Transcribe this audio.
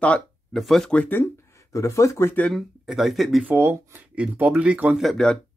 start the first question. So the first question, as I said before, in probability concept, there are